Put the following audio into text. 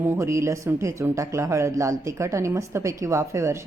मोहरी, लसूण ठेचून टाकला, हळद, लाल तिखट आणि मस्तपैकी वाफेवर.